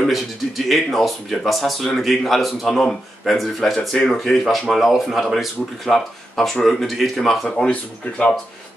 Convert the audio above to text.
Irgendwelche Diäten ausprobiert? Was hast du denn dagegen alles unternommen? Werden sie dir vielleicht erzählen, okay, ich war schon mal laufen, hat aber nicht so gut geklappt, habe schon mal irgendeine Diät gemacht, hat auch nicht so gut geklappt.